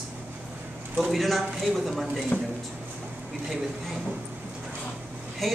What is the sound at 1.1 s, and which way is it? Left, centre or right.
Speech, centre.